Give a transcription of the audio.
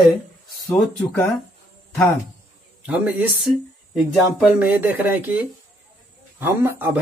सो चुका था। हम इस एग्जाम्पल में ये देख रहे हैं कि हम अब।